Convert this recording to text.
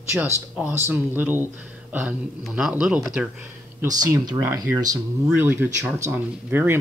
Just awesome little, well, not little, but you'll see them throughout here. Some really good charts on very